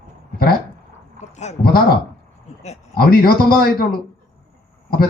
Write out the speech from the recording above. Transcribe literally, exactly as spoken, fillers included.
എത്ര? മുപ്പത്താറോ? അവന് ഇരുപത്തൊമ്പതായിട്ടുള്ളൂ. അപ്പൊ.